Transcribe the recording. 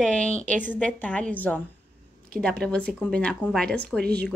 Tem esses detalhes, ó, que dá pra você combinar com várias cores de